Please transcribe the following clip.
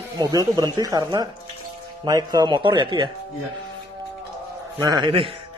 Mobil tuh berhenti karena naik ke motor ya, Ki ya? Iya. Nah, ini.